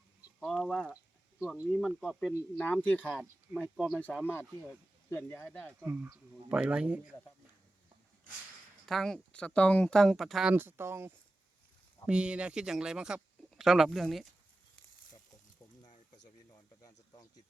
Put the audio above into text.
เพราะว่าช่วงนี้มันก็เป็นน้ำที่ขาดไม่สามารถที่จะเคลื่อนย้ายได้ก็ ปล่อยไว้ นี่แหละครับ ทางสตองทางประธานสตอง มีแนวคิดอย่างไรบ้างครับสำหรับเรื่องนี้ ครับผมนายประสวินอนประธานสตองจิต